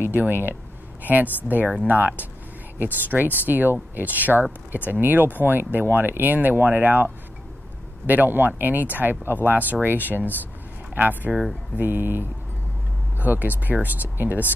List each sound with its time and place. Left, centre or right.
0.0 s speech: right
1.8 s speech: right
8.1 s speech: right
11.7 s speech: right